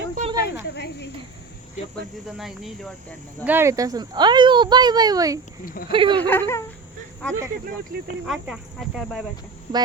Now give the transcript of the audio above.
चप्पल तिथं नाही नेली वाटतं त्यांना. गाडीत असून. अयो, bye bye bye. आता आता आता बाय बाय. Bye.